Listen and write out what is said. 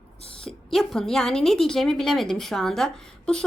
Yapın. Yani ne diyeceğimi bilemedim şu anda. Bu